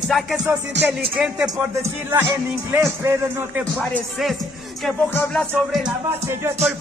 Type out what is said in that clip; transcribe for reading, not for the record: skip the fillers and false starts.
Ya que sos inteligente por decirla en inglés, pero no te pareces. Que vos hablas sobre la base, yo estoy.